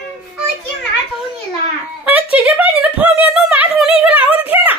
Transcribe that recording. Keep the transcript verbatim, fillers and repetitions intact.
放进马桶里了。哎，姐姐把你的泡面弄马桶里去了，我的天哪！